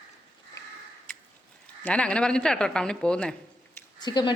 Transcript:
ഞാൻ അങ്ങനെ പറഞ്ഞിട്ടാട്ടോ ടൗണിൽ പോകുന്നേ. ചിക്കൻ.